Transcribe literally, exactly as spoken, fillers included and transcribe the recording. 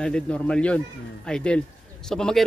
Normal yun. Mm. Idle. So pag mag